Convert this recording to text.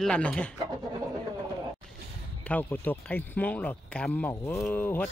Laj no thiab. Dhau kuv tus qaib Hmoob los kav maum huab.